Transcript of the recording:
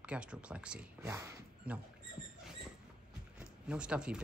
Gastropexy. Yeah, no. No stuffy